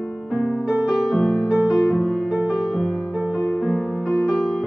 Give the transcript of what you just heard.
(no speech)